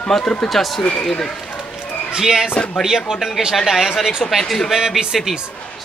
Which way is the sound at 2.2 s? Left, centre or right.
Centre.